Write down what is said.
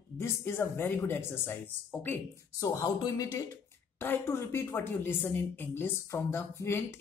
This is a very good exercise. Okay, so how to imitate? Try to repeat what you listen in English from the fluent.